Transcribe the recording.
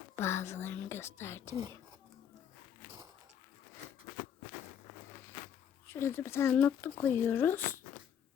Bazılarını gösterdim ya. Şurada bir tane nokta koyuyoruz.